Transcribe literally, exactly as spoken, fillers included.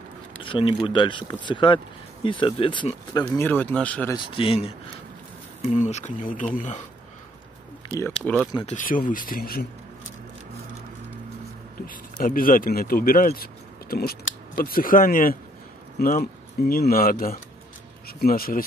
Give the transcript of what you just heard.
Потому что они будут дальше подсыхать и, соответственно, травмировать наше растение. Немножко неудобно. И аккуратно это все выстрижем. То есть обязательно это убирается, потому что подсыхание нам не надо, чтобы наши растения.